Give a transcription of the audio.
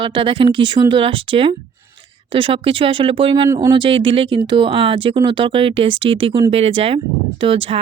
কালারটা দেখেন কি সুন্দর আসছে। তো সব কিছু আসলে পরিমাণ অনুযায়ী দিলে কিন্তু যে কোনো তরকারির টেস্টই দ্বিগুণ বেড়ে যায়। তো।